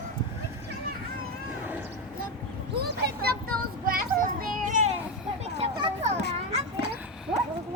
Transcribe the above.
Look, who picked up those grasses there? Who picked up those grasses?